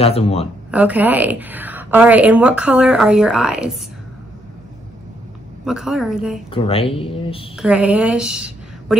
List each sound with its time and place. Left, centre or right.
0.0 s speech: left
0.7 s a woman's voice: centre
5.7 s a woman's voice: centre
6.5 s speech: centre
7.5 s a woman's voice: centre